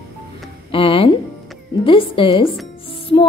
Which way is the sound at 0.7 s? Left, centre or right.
Left.